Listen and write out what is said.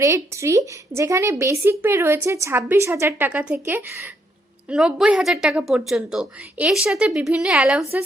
Grade 3, যেখানে basic pay রয়েছে 26,000 টাকা থেকে 90,000 টাকা পর্যন্ত। এর সাথে বিভিন্ন অ্যালাউন্সেস।